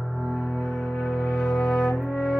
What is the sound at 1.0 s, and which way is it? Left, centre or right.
Music, centre.